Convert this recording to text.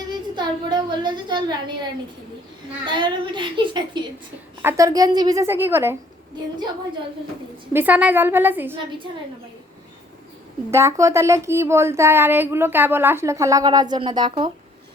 দিয়েছি, তারপরে বললো যে চল রানী রানী খেলি, তাই আমি রানীটা দিয়েছি। আর তোর গেঞ্জি ভিজেছে কি করে? গেঞ্জি আবার জল ফেলে দিয়েছি। বিছানায় জল ফেলেছিস? না, বিছানায় না, বাইরে। দেখো তাহলে কি বলতে হয়। আর এগুলো কেবল আসলো খেলা করার জন্য, দেখো।